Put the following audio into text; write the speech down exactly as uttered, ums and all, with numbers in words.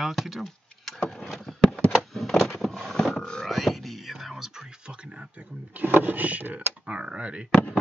Q two. Alrighty, that was pretty fucking epic. I'm gonna kill this shit. Alrighty.